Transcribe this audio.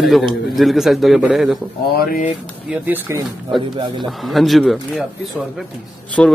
देखो दिल के साइज लगे पड़े हैं देखो। और ये होती है स्क्रीन गाड़ी पे आगे लगती है। हाँ जी भैया। ये आपकी 100 रुपए पीस। 100।